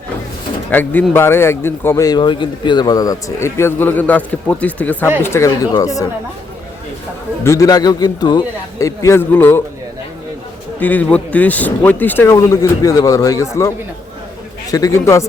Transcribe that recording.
একদিন বাড়ে একদিন কমে, এইভাবে কিন্তু পেঁয়াজের বাজার যাচ্ছে। এই পেঁয়াজগুলো কিন্তু আজকে 25 থেকে 26 টাকা বিক্রি করা হচ্ছে। 2 দিন আগেও কিন্তু এই পেঁয়াজগুলো 30, 32, 35 টাকা পর্যন্ত কিন্তু পেঁয়াজের বাজার হয়ে গেছিলো। সেটা কিন্তু আজকে।